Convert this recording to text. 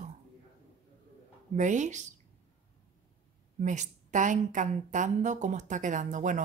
¿Veis? Me está encantando cómo está quedando. Bueno,